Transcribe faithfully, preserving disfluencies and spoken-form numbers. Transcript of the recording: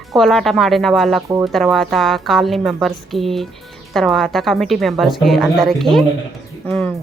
కోలాటం ఆడిన వాళ్ళకు, తర్వాత కాలనీ మెంబర్స్కి, తర్వాత కమిటీ మెంబర్స్కి అందరికీ.